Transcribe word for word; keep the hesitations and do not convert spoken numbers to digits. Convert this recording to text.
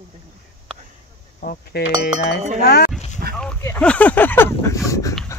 Okay, nice.